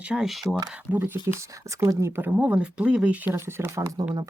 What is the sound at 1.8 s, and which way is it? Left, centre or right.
Speech, right.